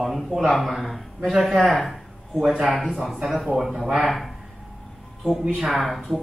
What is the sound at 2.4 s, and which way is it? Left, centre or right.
A man's voice, centre.